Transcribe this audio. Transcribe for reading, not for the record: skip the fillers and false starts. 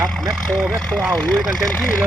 ครับแมคโครแมคโครเอาลุยกันเต็มที่เลย